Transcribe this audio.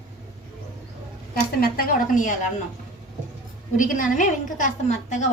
కాస్త మెత్తగా ఉడకనియాలి అన్నం. ఉడికిన అన్నమే ఇంకా కాస్త మెత్తగా.